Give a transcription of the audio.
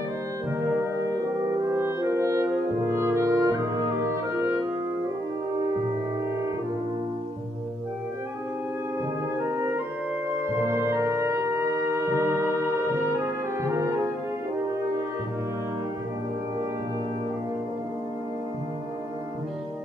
(no speech)